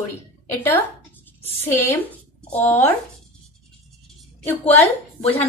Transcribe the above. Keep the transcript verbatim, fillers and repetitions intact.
এটা same or equal বোঝানো।